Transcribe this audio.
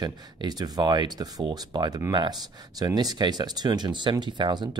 Is divide the force by the mass. So in this case, that's 270,000.